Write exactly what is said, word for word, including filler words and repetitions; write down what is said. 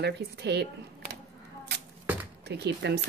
Another piece of tape to keep them